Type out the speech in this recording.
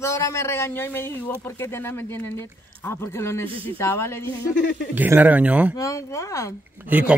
Dora me regañó y me dijo, ¿y vos por qué te andas metiendo en dieta? Ah, porque lo necesitaba, le dije yo. ¿Quién la regañó? No, no. ¿Y cómo?